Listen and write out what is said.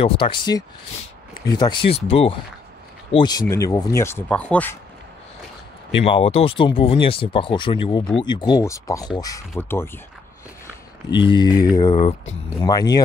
В такси, и таксист был очень на него внешне похож. И мало того, что он был внешне похож, у него был и голос похож в итоге. И манера.